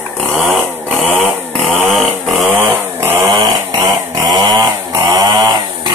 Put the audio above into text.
(no speech)